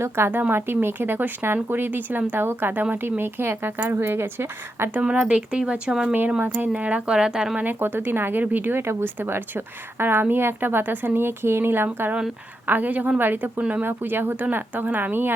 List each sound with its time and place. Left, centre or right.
0.3 s a woman's voice: right
5.2 s speech: centre
6.4 s a woman's voice: right
6.7 s speech: right
7.6 s a woman's voice: right
13.6 s speech: right
13.8 s a woman's voice: right